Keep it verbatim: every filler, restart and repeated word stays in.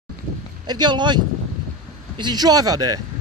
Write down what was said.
They've got like, is he drive out there?